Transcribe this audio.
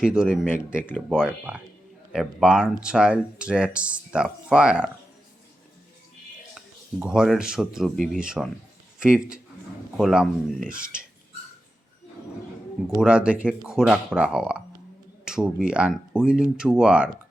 ধরে মেঘ দেখলে ভয় পায়। A burnt child dreads the fire. ঘরের শত্রু বিভীষণ, ফিফথ কলামনিস্ট। ঘোড়া দেখে খোঁড়া খোঁড়া হওয়া, to be unwilling to work.